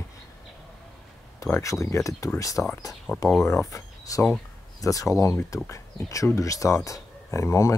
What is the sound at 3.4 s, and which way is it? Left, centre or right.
Speech, left.